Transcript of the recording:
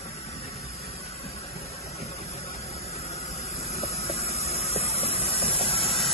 (no speech)